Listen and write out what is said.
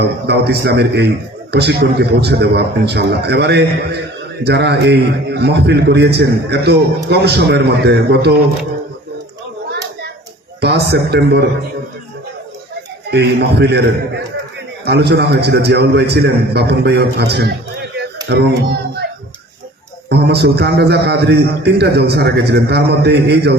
দাওয়াত ইসলামের এই প্রশিক্ষণকে পৌঁছে দেবো ইনশাআল্লাহ। এবারে যারা এই মাহফিল করিয়েছেন এত কম সময়ের মধ্যে, গত 5 সেপ্টেম্বর এই মাহফিলের আলোচনা হয়েছিল, জিয়াউল ভাই ছিলেন, বাপন ভাইও আছেন, এবং মোহাম্মদ সুলতান রাজা কাদরি তিনটা জলসা রেখেছিলেন, তার মধ্যে এই জলসা।